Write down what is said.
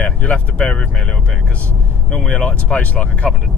You'll have to bear with me a little bit because normally I like to post like a couple of